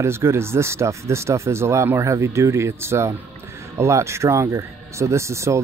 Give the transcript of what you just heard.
As good as this stuff. This stuff is a lot more heavy duty. It's a lot stronger. So this is sold.